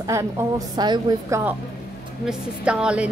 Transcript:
Also, we've got Mrs. Darling.